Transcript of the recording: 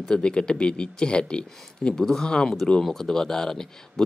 දෙකට බෙදිච්ච හැටි. ඉතින් බුදුහාමුදුරුවෝ මොකද වදාරන්නේ?